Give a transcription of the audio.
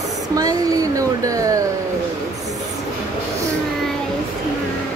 Smiley noodles.